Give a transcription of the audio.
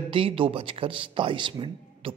2:27।